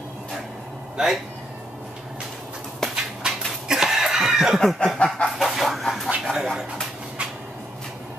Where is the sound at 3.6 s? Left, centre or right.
Centre.